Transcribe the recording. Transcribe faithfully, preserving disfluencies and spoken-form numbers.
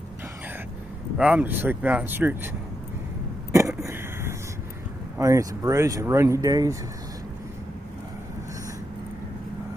I'm just sleeping out in the streets. I think it's a bridge, the rainy days.